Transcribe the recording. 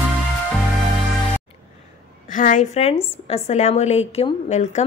Hi friends, അസ്സലാമു അലൈക്കും. Welcome.